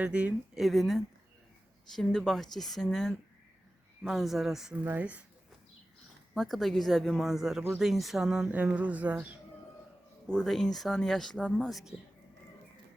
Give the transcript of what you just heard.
Gösterdiğim evinin şimdi bahçesinin manzarasındayız. Ne kadar güzel bir manzara. Burada insanın ömrü uzar. Burada insan yaşlanmaz ki.